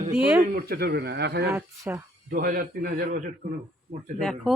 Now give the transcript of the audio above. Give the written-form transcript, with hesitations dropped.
দিয়ে মরতে ধরবে না, 1000, আচ্ছা, 2000, 3000 বছর কোনো মরতে। দেখো।